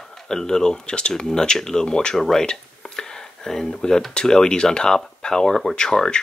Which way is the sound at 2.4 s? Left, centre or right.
Centre.